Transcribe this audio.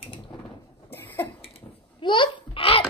Look at